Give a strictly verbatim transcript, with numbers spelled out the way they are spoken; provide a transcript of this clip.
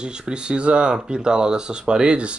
A gente precisa pintar logo essas paredes.